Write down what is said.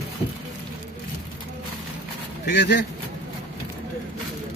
ঠিক আছে।